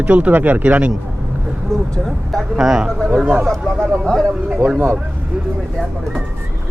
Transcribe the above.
চলতে থাকে আর কি, রানিং। হ্যাঁ। Old Monk.